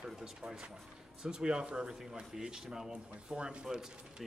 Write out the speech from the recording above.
At this price point. Since we offer everything like the HDMI 1.4 inputs, the